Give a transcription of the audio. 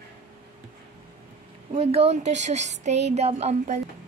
We're going to saute the ampalaya.